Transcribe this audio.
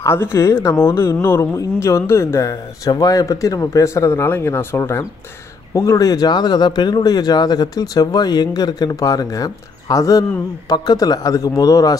அதுக்கு நம்ம வந்து இன்னொரு இங்கே வந்து இந்த செவ்வாயை பற்றி நம்ம பேசுகிறதுனால இங்கே நான் சொல்கிறேன். உங்களுடைய ஜாதகத்தை, பெண்ணுடைய ஜாதகத்தில் செவ்வாய் எங்கே இருக்குன்னு பாருங்கள். அதன் பக்கத்தில் அதுக்கு முதல்.